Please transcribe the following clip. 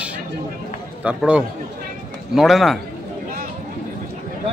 তারপরেও নড়ে না।